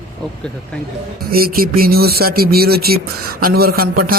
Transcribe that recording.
Okay sir, thank you. AKP न्यूजसाठी bureau chief Anwar Khan Pathan.